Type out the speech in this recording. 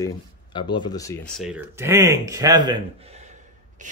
Beloved of the Sea and Satyr. Dang, Kevin.